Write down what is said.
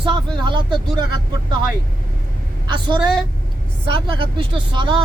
মুসাফির হালাতে 2 রাকাত পড়তে হয়। আসরে 4 রাকাত বিশিষ্ট সালাত।